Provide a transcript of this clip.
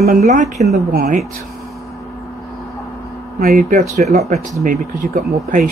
I'm liking the white. Now you'd be able to do it a lot better than me because you've got more patience.